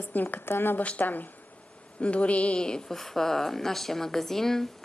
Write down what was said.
Снимката на баща ми. Дори в нашия магазин.